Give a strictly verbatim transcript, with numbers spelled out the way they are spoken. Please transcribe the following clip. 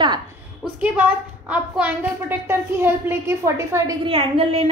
उसके बाद आपको एंगल प्रोटेक्टर की हेल्प लेके पैंतालीस डिग्री एंगल लेना।